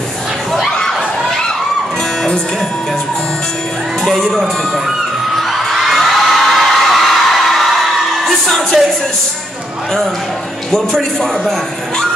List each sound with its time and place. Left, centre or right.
0.7 s children shouting: centre
4.0 s music: centre
5.3 s a sound: centre
8.2 s music: centre
10.7 s a man's voice: centre